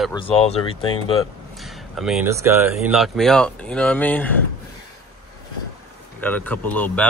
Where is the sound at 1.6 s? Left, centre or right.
Centre.